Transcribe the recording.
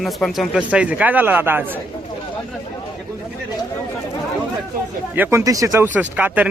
50-55 plus size आहे. काय झालं दादा आज? 2964 कातर.